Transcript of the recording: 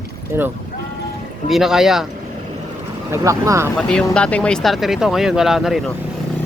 Yun o. Hindi na kaya. Naglock na. Pati yung dating may starter ito, ngayon wala na rin, oh.